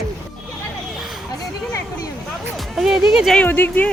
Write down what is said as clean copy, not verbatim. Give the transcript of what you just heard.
আগে এদিকে যাই, ওদিক দিয়ে।